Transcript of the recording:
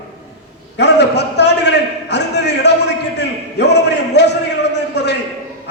கடந்த 10 ஆண்டுகளில் அருந்ததி இடஒதுக்கீட்டில் எவ்வளவு பெரிய மோசடிகள் நடந்தது என்பதை.